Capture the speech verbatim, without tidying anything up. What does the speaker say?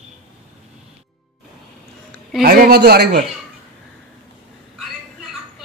আরেকবার বাদু, আরেকবার।